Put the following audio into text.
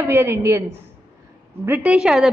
We are Indians. British are the